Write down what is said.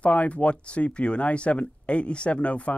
Watt CPU, an i7 8705